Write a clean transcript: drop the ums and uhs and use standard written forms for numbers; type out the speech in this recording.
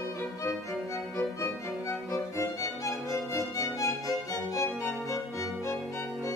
(no speech)